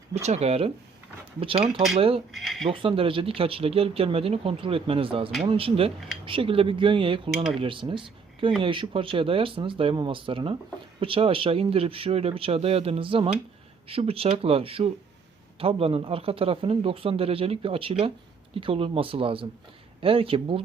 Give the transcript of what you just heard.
Bıçak ayarı. Bıçağın tablaya 90 derece dik açıyla gelip gelmediğini kontrol etmeniz lazım. Onun için de bu şekilde bir gönyeyi kullanabilirsiniz. Gönyeyi şu parçaya dayarsınız, dayama maslarına. Bıçağı aşağı indirip şöyle bıçağı dayadığınız zaman şu bıçakla şu tablanın arka tarafının 90 derecelik bir açıyla dik olması lazım. Eğer ki